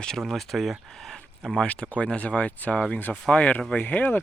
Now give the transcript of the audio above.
Червонолистої майже такої називається Wings of Fire Weigela.